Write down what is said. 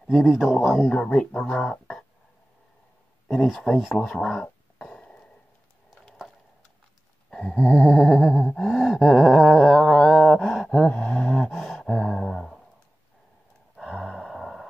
It is no longer Rick the Rock. It is Faceless Rock.